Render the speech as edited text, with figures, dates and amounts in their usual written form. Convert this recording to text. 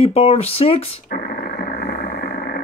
Power 6.